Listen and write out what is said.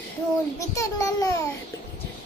ढोल भी तोड़ना।